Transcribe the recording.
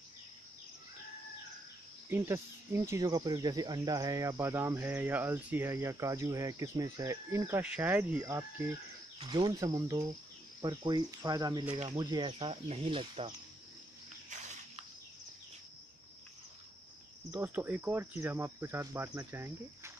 इन चीज़ों का प्रयोग, जैसे अंडा है या बादाम है या अलसी है या काजू है, किशमिश है, इनका शायद ही आपके यौन संबंधों पर कोई फ़ायदा मिलेगा, मुझे ऐसा नहीं लगता। दोस्तों, एक और चीज़ हम आपके साथ बांटना चाहेंगे।